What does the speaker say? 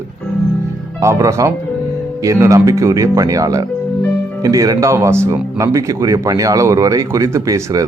Abraham என்னும் நம்பிக்கையுரிய பணியாளர். இன்று இரண்டாம் வாசகம் நம்பிக்கைக்குரிய பணியாளர் ஒருவரை குறித்து பேசுகிறது.